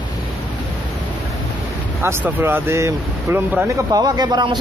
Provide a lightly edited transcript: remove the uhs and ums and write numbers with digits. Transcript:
Astagfirullahaladzim. Belum berani ke bawah kayak orang.